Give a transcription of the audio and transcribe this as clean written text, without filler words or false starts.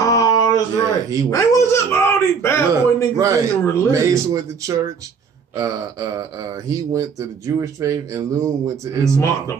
Oh, that's right. He went. Hey, what's up with all these bad boy niggas in the religion? Mase went to church. He went to the Jewish faith, and Loon went to Islam. The